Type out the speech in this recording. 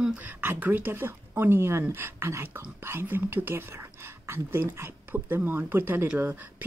I grated the onion and I combined them together. And then I put them on, put a little